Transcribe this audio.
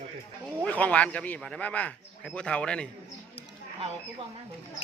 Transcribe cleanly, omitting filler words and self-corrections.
โอ้ย ของหวานก็มี มาได้ มา มา ให้ผู้เฒ่าได้นี่ เฒ่าคือบ่มา